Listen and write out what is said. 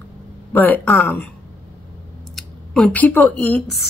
But when people eat